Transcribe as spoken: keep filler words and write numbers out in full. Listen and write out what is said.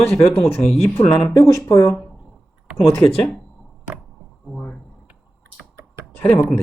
시간에 배웠던 것 중에 if를 나는 빼고 싶어요. 그럼 어떻게 했지? Or. 자리 바꾸면.